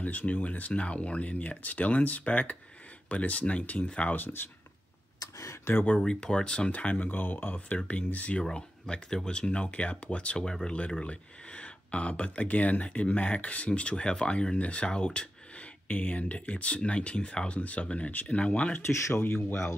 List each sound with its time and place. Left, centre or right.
0.0 s speech: left
4.1 s speech: left
6.0 s speech: centre
6.7 s speech: left
7.5 s speech: left
8.5 s speech: centre